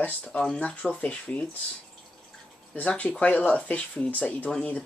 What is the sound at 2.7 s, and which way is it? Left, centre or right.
Speech, left.